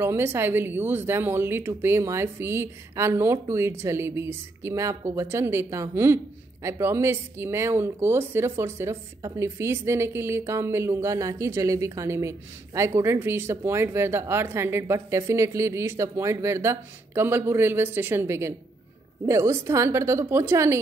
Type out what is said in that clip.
Promise I will use them only to pay my fee and not to eat jalebis. कि मैं आपको वचन देता हूँ, I promise कि मैं उनको सिर्फ और सिर्फ अपनी फ़ीस देने के लिए काम में लूँगा, ना कि जलेबी खाने में। I couldn't reach the point where the earth ended but definitely reach the point where the Kamalpur railway station began. मैं उस स्थान पर तो पहुंचा नहीं।